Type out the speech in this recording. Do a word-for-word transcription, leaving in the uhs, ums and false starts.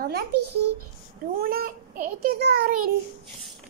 به دون اعتذار.